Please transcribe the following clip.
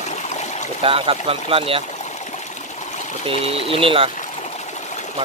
Kita angkat pelan-pelan ya. Seperti inilah.